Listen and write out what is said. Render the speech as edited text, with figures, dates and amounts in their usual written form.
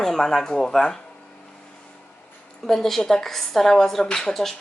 Nie ma na głowę. Będę się tak starała zrobić chociaż.